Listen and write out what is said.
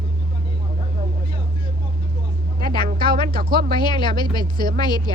แต่ดังเก่ามันก็คมบ่แฮงแล้ว มันไปเสริมมาเฮ็ดหยัง